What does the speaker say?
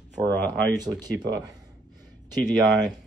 For I usually keep a TDI.